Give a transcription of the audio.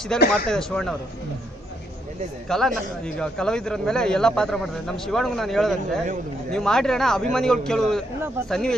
ಮಾಡ್ತಾ ಇದ್ದಾರೆ ಶಿವಣ್ಣ ಅವರು. ಈಗ ಕಲಾವಿದ್ರ ಮೇಲೆ ಎಲ್ಲ ಪಾತ್ರ ಮಾಡ್ತಾರೆ. ನಮ್ಮ ಶಿವಣ್ಣಗೂ ನಾನು ಹೇಳೋದಂದ್ರೆ, ನೀವು ಮಾಡ್ರಿ ಅಣ್ಣ, ಅಭಿಮಾನಿಗಳು ಕೆಲವು ಸನ್ನಿವೇಶ.